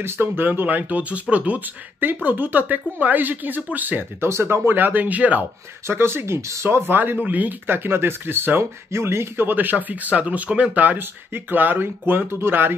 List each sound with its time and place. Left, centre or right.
0.0 s speech: right
4.2 s speech: right
5.9 s speech: right
6.9 s speech: right